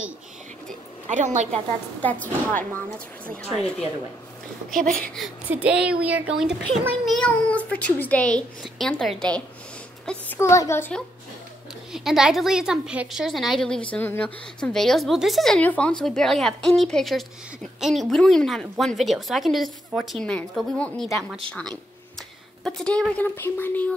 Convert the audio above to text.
I don't like that. That's hot, Mom. That's really hot. Turn it the other way. Okay, but today we are going to paint my nails for Tuesday and Thursday. It's the school I go to. And I deleted some pictures and I deleted some videos. Well, this is a new phone, so we barely have any pictures and any. We don't even have one video, so I can do this for 14 minutes, but we won't need that much time. But today we're gonna paint my nails.